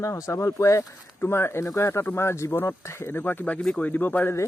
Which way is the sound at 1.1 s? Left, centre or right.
Left.